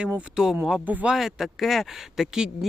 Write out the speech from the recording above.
Втому. А буває такі дні.